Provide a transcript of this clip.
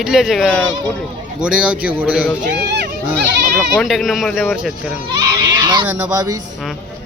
इथलेच आहे का कुठले? गोडेगावचे, गोडेगावचे. गोडेगावचे का? हां. आपला कॉन्टॅक्ट नंबर द्या बरं शेतकऱ्यांना. 9922. हां.